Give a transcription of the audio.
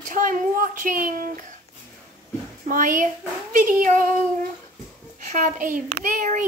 Time watching my video. Have a very